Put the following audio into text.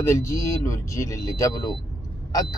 الجيل والجيل اللي قبله.